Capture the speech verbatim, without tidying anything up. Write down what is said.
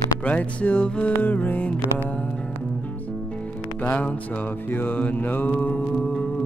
Bright silver raindrops bounce off your nose.